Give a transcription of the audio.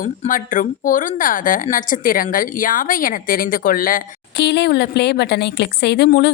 மற்றும் பொருந்தாத நட்சத்திரங்கள் யாவை என தெரிந்து கொள்ள கீழே உள்ள ப்ளே பட்டனை கிளிக் செய்து முழு.